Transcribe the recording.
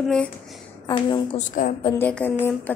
में आप लोगों को उसका बंदे का नेम।